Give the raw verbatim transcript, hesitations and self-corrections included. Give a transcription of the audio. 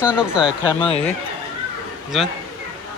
This one looks like a camel, is it? This one?